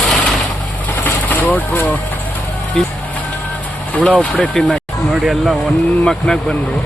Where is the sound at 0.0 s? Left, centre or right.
Centre.